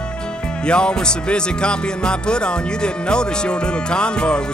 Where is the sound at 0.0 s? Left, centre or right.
Left.